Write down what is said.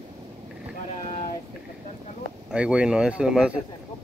Para captar calor. Ay, güey, no, eso es más.